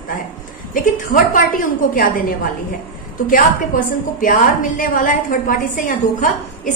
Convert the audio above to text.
है। लेकिन third party उनको क्या देने वाली है? तो क्या आपके पर्सन को प्यार मिलने वाला है थर्ड पार्टी से या धोखा? इस